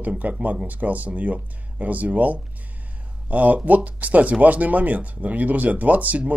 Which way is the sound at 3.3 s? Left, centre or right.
Right.